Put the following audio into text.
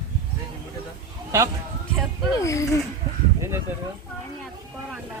ఏం చేశారు? కూర.